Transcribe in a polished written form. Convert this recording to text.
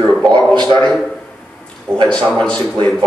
Through a Bible study, or had someone simply invited